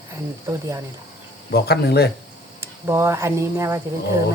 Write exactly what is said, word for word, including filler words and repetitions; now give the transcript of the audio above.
อันตัวเดียวนี่ล่ะ บอกพันหนึ่งเลย บ่อันนี้แม่ว่าจะเป็นเออ